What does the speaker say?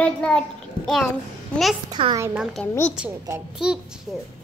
Good luck, and next time I'm gonna meet you to teach you.